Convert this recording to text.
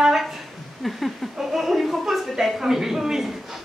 Ouais. On lui propose peut-être. Hein. Oui.